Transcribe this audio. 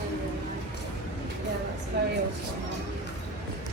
Yeah, that's very autumnal.